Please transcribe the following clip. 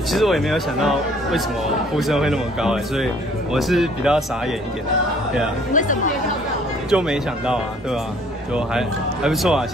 其实我也没有想到为什么呼声会那么高哎，所以我是比较傻眼一点，对啊。为什么？就没想到啊，对吧？就还不错啊。